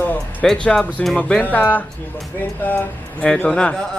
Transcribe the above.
Pet shop, gusto niyo magbenta. Gusto niyo magbenta, gusto niyo Eto na. alagaan.